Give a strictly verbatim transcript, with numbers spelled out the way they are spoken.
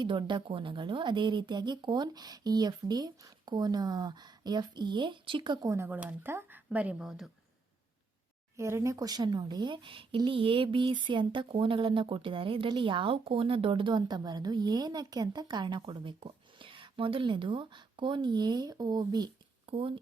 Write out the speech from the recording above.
ದೊಡ್ಡ ಕೋನಗಳು. ಅದೇ ರೀತಿಯಾಗಿ cone E F D, cone F E A ಚಿಕ್ಕ ಕೋನಗಳು ಅಂತ ಬರಿಬೋದು. ಎರಡನೇ ಕ್ವಶನ್ ನೋಡಿ, ಇಲ್ಲಿ A B C ಅಂತ ಕೋನಗಳನ್ನು ಕೊಟ್ಟಿದ್ದಾರೆ. ಇದರಲ್ಲಿ ಯಾವ ಕೋನ ದೊಡ್ಡದು ಅಂತ ಬರೆದು ಏನಕ್ಕೆ ಅಂತ ಕಾರಣ ಕೊಡಬೇಕು. ಮೊದಲನೇದು cone A O B, cone.